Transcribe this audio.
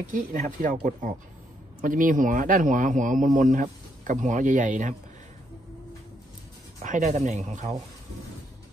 มื่อกี้นะครับ ที่เรากดออก มันจะมีหัวด้านหัวมนๆนะครับ กับหัวใหญ่ๆนะครับ ให้ได้ตำแหน่งของเขา